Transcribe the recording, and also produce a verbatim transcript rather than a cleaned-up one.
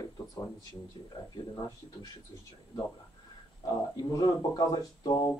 To co, nic się nie dzieje. F jedenaście, to już się coś dzieje. Dobra. I możemy pokazać to.